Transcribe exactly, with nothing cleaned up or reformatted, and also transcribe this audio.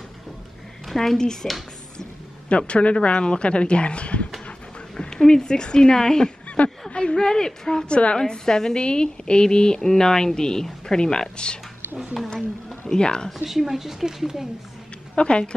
ninety-six. Nope, turn it around and look at it again. I mean sixty-nine. I read it properly. So that one's seventy, eighty, ninety, pretty much. That's ninety. Yeah. So she might just get two things. Okay.